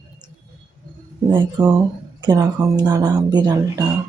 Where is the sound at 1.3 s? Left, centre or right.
Centre.